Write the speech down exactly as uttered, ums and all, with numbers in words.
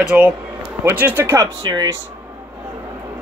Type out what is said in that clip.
Which is the Cup Series.